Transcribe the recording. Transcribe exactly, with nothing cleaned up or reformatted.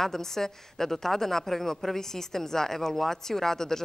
Nadam se da do tada napravimo prvi sistem za evaluaciju rada državnih